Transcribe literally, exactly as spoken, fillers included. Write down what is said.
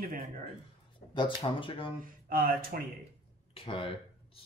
To Vanguard. That's how much again? Uh, twenty-eight. Okay.